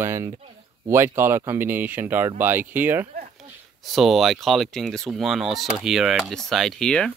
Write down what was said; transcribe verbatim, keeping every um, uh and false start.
And white color combination dirt bike here. So I collecting this one also here at this side here.